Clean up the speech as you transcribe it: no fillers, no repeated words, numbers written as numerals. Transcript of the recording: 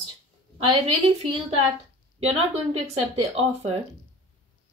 I really feel that you're not going to accept the offer.